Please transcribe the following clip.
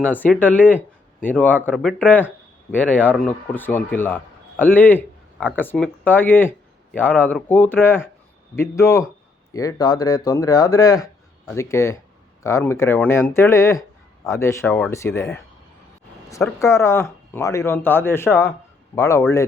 ಸೀಟಲ್ಲಿ ನಿರ್ವಾಹಕರು ಬಿಟ್ಟರೆ ಬೇರೆ ಯಾರನ್ನೂ ಕೂರಿಸುವಂತಿಲ್ಲ. ಅಲ್ಲಿ ಆಕಸ್ಮಿಕವಾಗಿ ಯಾರಾದರೂ ಕೂತರೆ, ಬಿದ್ದು ಏಟಾದರೆ, ತೊಂದರೆ ಆದರೆ ಅದಕ್ಕೆ ಕಾರ್ಮಿಕರೇ ಹೊಣೆ ಅಂತೇಳಿ ಆದೇಶ ಹೊರಡಿಸಿದೆ. ಸರ್ಕಾರ ಮಾಡಿರುವಂಥ ಆದೇಶ ಭಾಳ ಒಳ್ಳೆಯದು.